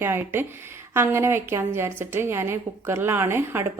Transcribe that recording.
ആയിട്ട് അങ്ങനെ വെക്കാമെന്ന് വിചാരിച്ചിട്ട് ഞാൻ കുക്കറിലാണ് അടുപ്പ്.